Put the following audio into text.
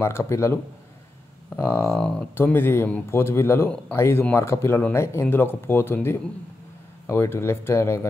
మరక పిల్లలు, 9 పోతు పిల్లలు, 5 మరక పిల్లలు ఉన్నాయి. ఇందులో ఒక పోతుంది, ఇటు లెఫ్ట్.